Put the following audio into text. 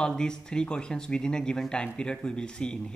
All these three questions within a given time period we will see in here.